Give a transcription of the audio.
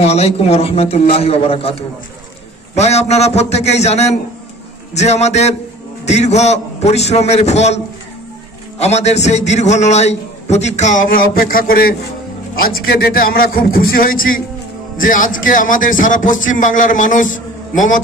আলাইকুম রহমতুল্লাহি ওবারাকাতুহু। ভাই, আপনারা প্রত্যেকেই জানেন যে আমাদের দীর্ঘ পরিশ্রমের ফল, আমাদের সেই দীর্ঘ লড়াই প্রতীক্ষা আমরা অপেক্ষা করে আজকে ডেটে আমরা খুব খুশি হয়েছি যে আজকে আমাদের সারা পশ্চিম বাংলার মানুষ মমতা।